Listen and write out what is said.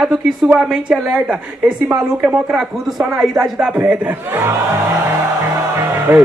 Que sua mente é lerda. Esse maluco é mó cracudo só na idade da pedra. Ei.